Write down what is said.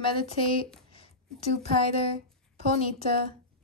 Meditate, Dewpider, Ponyta,